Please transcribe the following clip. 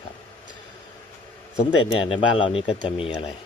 ครับ สมเด็จเนี่ยในบ้านเรานี้ก็จะมีอะไร